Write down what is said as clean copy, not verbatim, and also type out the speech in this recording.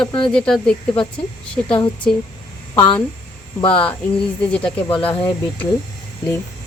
আপনারা যেটা দেখতে পাচ্ছেন সেটা হচ্ছে পান, বা ইংরেজিতে যেটাকে বলা হয় বিটল লিফ।